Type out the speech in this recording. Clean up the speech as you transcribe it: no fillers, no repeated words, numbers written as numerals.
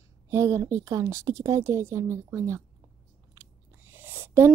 Ya, garam ikan sedikit aja, jangan banyak-banyak. Dan